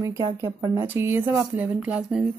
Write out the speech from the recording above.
क्या क्या पढ़ना चाहिए, ये सब आप 11th class में भी।